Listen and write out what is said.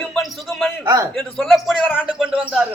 சுகுமன் என்று சொல்லக்கூடியவர் ஆண்டு கொண்டு வந்தார்கள்.